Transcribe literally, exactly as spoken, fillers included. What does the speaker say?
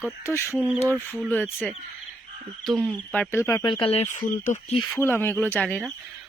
কত সুন্দর ফুল হয়েছে, একদম পার্পেল পার্পেল কালারের ফুল। তো কি ফুল আমি এগুলো জানি না।